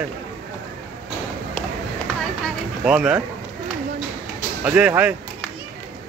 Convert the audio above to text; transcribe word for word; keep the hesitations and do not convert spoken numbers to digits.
బాగుందా? అజయ్ హాయ్.